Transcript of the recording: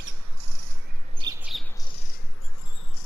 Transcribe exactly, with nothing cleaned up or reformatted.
(no speech)